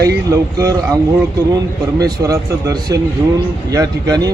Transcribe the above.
लवकर आंघोळ करून परमेश्वराचं दर्शन घेऊन या ठिकाणी.